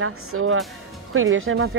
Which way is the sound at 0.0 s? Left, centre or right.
Right.